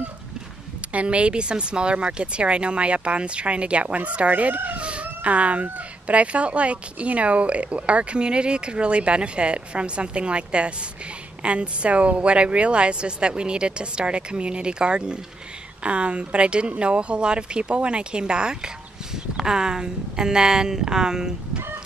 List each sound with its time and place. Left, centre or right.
0.9 s speech: right
4.7 s a woman's voice: right